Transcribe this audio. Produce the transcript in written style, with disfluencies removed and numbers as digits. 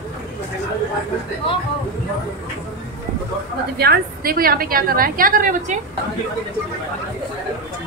तो दिव्यांश देखो यहाँ पे क्या कर रहा है, क्या कर रहे हैं बच्चे?